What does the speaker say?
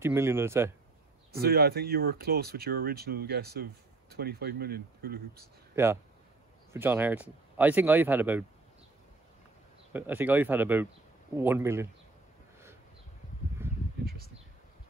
Million, I'd say. So yeah, I think you were close with your original guess of 25 million hula hoops. Yeah, for John Hartson. I think I've had about 1 million. Interesting.